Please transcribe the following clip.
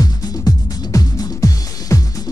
(no speech)